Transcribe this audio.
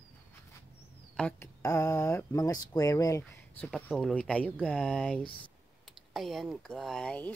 Mga squirrel. So patuloy tayo, guys. Ayan, guys.